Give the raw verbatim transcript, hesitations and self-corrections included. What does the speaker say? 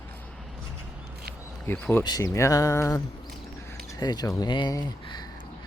여기 보시면 세종의.